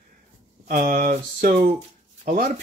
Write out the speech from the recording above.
So a lot of